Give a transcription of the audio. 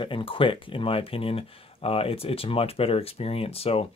And quick, in my opinion. It's a much better experience. So.